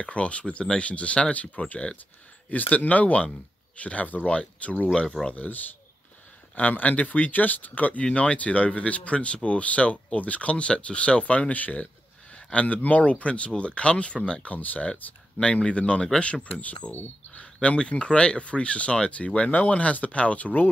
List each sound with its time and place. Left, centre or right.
0.0 s speech: left
2.5 s speech: left
5.3 s speech: left
8.0 s speech: left
14.5 s speech: left
14.9 s speech: left